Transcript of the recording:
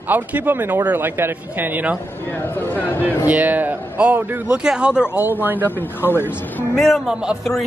I would keep them in order like that if you can, you know? Yeah, that's what I'm trying to do. Yeah. Oh, dude, look at how they're all lined up in colors. Minimum of 3